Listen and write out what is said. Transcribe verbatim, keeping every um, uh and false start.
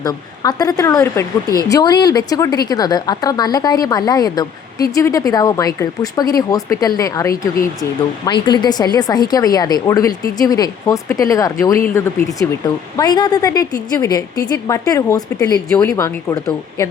അത്തരത്തിലുള്ള ഒരു പെൺകുട്ടിയെ ജോലിയിൽ വെച്ചുകൊണ്ടിരിക്കുന്നത് അത്ര നല്ല കാര്യമല്ല എന്നും ടിഞ്ചുവിന്റെ പിതാവ് മൈക്കിൾ പുഷ്പഗിരി ഹോസ്പിറ്റലിനെ അറിയിക്കുകയും ചെയ്തു. മൈക്കിളിന്റെ ശല്യം സഹിക്കവയ്യാതെ ഒടുവിൽ ടിഞ്ചുവിനെ ഹോസ്പിറ്റലുകാർ ജോലിയിൽ നിന്ന് പിരിച്ചുവിട്ടു. വൈകാതെ തന്നെ ടിഞ്ചുവിന് ടിജിൻ മറ്റൊരു ഹോസ്പിറ്റലിൽ ജോലി വാങ്ങിക്കൊടുത്തു.